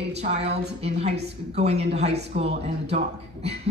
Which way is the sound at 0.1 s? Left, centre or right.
Right.